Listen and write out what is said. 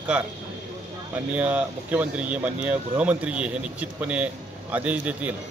सरकार, माननीय मुख्यमंत्रीजी, माननीय गृहमंत्रीजी हे निश्चितपणे आदेश देतील.